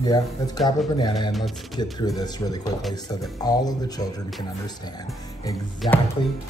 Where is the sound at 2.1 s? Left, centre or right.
Centre.